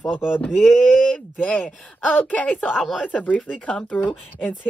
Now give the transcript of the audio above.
Fuck a big bad. Okay, so I wanted to briefly come through and tell